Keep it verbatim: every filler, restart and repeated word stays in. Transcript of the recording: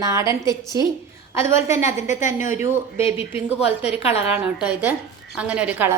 നാടൻ തെച്ചി. അതുപോലെ തന്നെ അതിന്റെ തന്നെ ഒരു ബേബി പിങ്ക് പോലത്തെ ഒരു കളറാണ് കേട്ടോ ഇത്. അങ്ങനെ ഒരു കളർ.